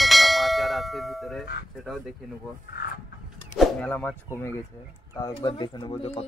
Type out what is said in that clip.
কতটা মাছ আর আছে ভিতরে সেটাও দেখে নেবো। মেলা মাছ কমে গেছে, তাও একবার দেখে নেবো যে কত।